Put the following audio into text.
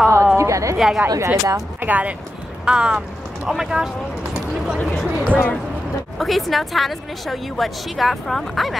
Oh, did you get it? Yeah, I got you too though. I got it. Oh my gosh. Okay, so now Tana's gonna show you what she got from IMAX.